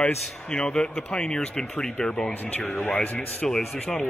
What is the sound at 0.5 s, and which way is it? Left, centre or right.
Speech, left.